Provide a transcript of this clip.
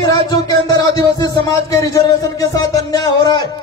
राज्यों के अंदर आदिवासी समाज के रिजर्वेशन के साथ अन्याय हो रहा है।